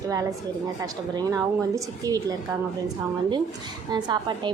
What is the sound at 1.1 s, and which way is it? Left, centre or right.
A woman's voice, centre.